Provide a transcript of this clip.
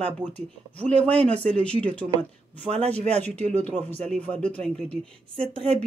La beauté. Vous le voyez, non, c'est le jus de tomate. Voilà, je vais ajouter l'autre, vous allez voir d'autres ingrédients. C'est très bien.